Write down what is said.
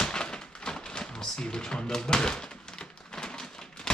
We'll see which one does better.